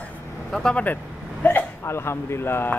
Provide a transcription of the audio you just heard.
Soto apa, Det? Alhamdulillah.